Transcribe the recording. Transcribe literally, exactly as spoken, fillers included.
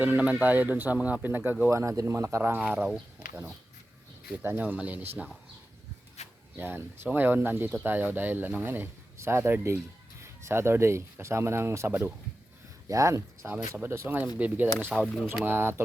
Ito na naman tayo dun sa mga pinagkagawa natin ng mga nakaraang araw. Ano, kita nyo, malinis na oh. Yan. So ngayon, nandito tayo dahil ano ngayon eh, Saturday. Saturday, kasama ng Sabado. Yan, kasama ng Sabado. So ngayon, magbibigay tayo ng sahod dun sa mga.